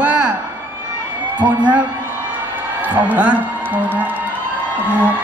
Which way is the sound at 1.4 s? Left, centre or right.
Centre.